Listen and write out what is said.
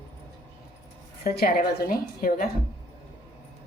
असं चाऱ्या बाजूने, हे बघा.